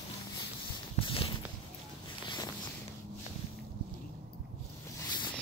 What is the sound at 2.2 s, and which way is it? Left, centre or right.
Vehicle, centre.